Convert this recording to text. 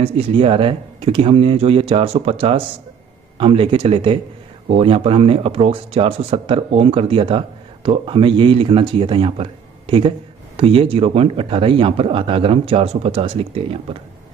इसलिए आ रहा है क्योंकि हमने जो ये 450 हम लेके चले थे और यहाँ पर हमने अप्रोक्स 470 ओम कर दिया था, तो हमें यही लिखना चाहिए था यहाँ पर, ठीक है। तो ये 0.18 ही यहाँ पर आता अगर हम 450 लिखते हैं यहाँ पर।